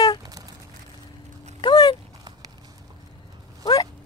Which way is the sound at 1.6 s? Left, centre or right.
Left.